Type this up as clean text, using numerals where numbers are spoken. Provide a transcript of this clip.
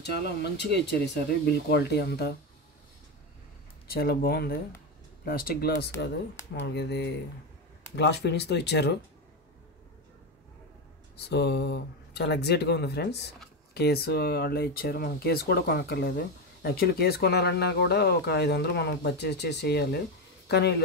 చాలా మంచిగా ఇచ్చారు ఈసారి. బిల్ క్వాలిటీ అంతా చాలా బాగుంది. ప్లాస్టిక్ గ్లాస్ కాదు, మామూలుగా ఇది గ్లాస్ ఫినిష్తో ఇచ్చారు. సో చాలా ఎగ్జైట్గా ఉంది ఫ్రెండ్స్. కేసు వాళ్ళే ఇచ్చారు, మనం కేసు కూడా కొనక్కర్లేదు. యాక్చువల్లీ కేసు కొనాలన్నా కూడా ఒక 500 మనం పర్చేస్ చేసి చేయాలి, కానీ.